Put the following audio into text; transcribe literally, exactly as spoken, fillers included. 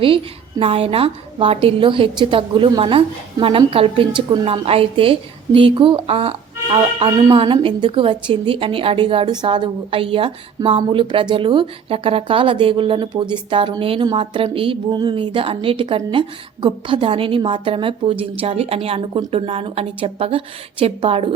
నాయనా, వాటిల్లో హెచ్చు తగ్గులు మన మనం కల్పించుకున్నాం. అయితే నీకు ఆ అనుమానం ఎందుకు వచ్చింది అని అడిగాడు సాధువు. అయ్యా, మామూలు ప్రజలు రకరకాల దేవుళ్ళను పూజిస్తారు. నేను మాత్రం ఈ భూమి మీద అన్నిటికన్నా గొప్ప దానిని మాత్రమే పూజించాలి అని అనుకుంటున్నాను అని చెప్పగా చెప్పాడు.